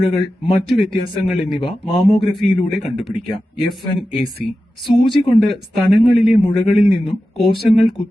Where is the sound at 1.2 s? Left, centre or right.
Centre.